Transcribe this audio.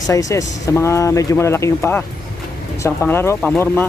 Sizes sa mga medyo malalaki yung paa. Isang panglaro, pamorma.